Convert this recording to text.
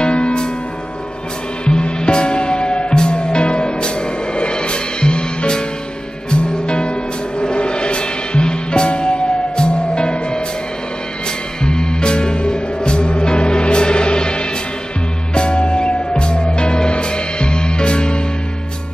(no speech)